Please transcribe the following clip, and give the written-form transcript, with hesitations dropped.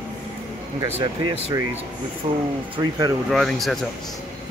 Okay, so they're PS3s with full 3-pedal driving setups.